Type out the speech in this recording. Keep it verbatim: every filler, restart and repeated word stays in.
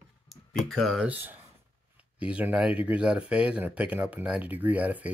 because these are ninety degrees out of phase and are picking up a ninety degree out of phase.